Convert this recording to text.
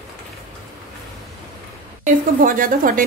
इसको बहुत ज़्यादा सौटे।